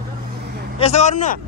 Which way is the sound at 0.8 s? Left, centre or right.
Left.